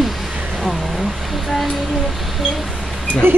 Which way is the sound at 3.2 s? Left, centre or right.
Right.